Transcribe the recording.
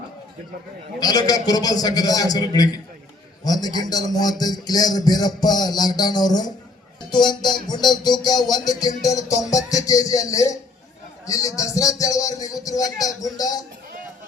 ತಾಲೂಕಾ ಕುರುಬ ಸಂಘದ ಅಧ್ಯಕ್ಷರು, Bilagi. 1 quintal 35 clear Beerappa lockdown ಅವರು. ಎತ್ತುವಂತ ಗುಂಡದ ತೂಕ 1 ಕ್ವಿಂಟಲ್ 90 ಕೆಜಿಯಲ್ಲಿ ಇಲ್ಲಿ ದಸರಾ ತೆಳವಾರ್ ನಿಗುತ್ತಿರುವಂತ ಗುಂಡ.